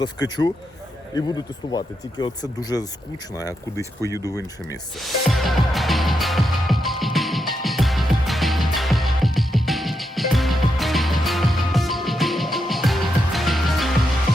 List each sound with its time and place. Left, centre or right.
0.0 s speech: centre
4.0 s speech: centre
4.9 s music: centre